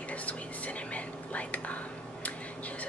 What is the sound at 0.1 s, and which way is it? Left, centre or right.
Whispering, left.